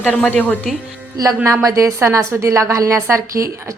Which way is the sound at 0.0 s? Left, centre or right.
Left.